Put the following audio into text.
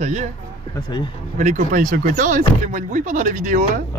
Ça y est. Ah, ça y est. Mais les copains ils sont contents, hein, ça fait moins de bruit pendant les vidéos. Hein.